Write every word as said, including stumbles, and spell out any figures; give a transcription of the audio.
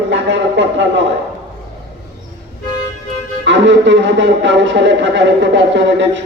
লাগার কথা নয়। আমি দুই হাজার বারো সালে ঢাকা রিপোর্টার্স ইউনিটির।